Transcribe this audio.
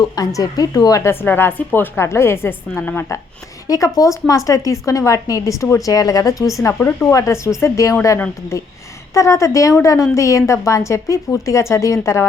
అని చెప్పి 2 అడ్రస్లో రాసి పోస్ట్ కార్డులో వేసేస్తుంది అన్నమాట. ఇక పోస్ట్ మాస్టర్ తీసుకొని వాటిని డిస్ట్రిబ్యూట్ చేయాలి కదా. చూసినప్పుడు 2 అడ్రస్ చూస్తే దేవుడు అని ఉంటుంది. తర్వాత దేవుడు అని ఉంది ఏందబ్బా అని చెప్పి పూర్తిగా చదివిన తర్వాత.